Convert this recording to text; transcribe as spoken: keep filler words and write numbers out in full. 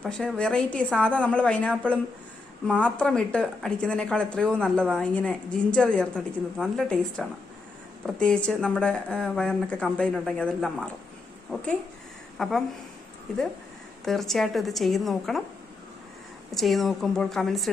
പക്ഷേ വെറൈറ്റി, സാധാ നമ്മൾ പൈനാപ്പിളും മാത്രമിട്ട് അടിക്കുന്നതിനേക്കാൾ എത്രയോ നല്ലതാണ് ഇങ്ങനെ ജിഞ്ചർ ചേർത്തടിക്കുന്നത്. നല്ല ടേസ്റ്റാണ്. പ്രത്യേകിച്ച് നമ്മുടെ വയറിനൊക്കെ കംപ്ലൈൻ്റ് ഉണ്ടെങ്കിൽ അതെല്ലാം മാറും. ഓക്കെ, അപ്പം ഇത് തീർച്ചയായിട്ടും ഇത് ചെയ്ത് നോക്കണം. ചെയ്ത് നോക്കുമ്പോൾ കമൻസ്.